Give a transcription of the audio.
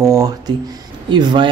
Forte e vai.